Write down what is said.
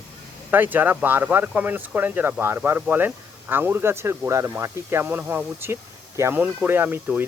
তাই যারা বারবার কমেন্টস করেন, যারা বারবার বলেন আঙুর গাছের গোড়ার মাটি কেমন হওয়া উচিত, কেমন করে আমি তৈরি।